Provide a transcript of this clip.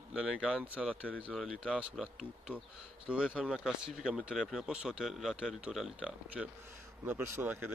L'eleganza, la territorialità soprattutto. Se dovevo fare una classifica metterei al primo posto la territorialità, cioè una persona che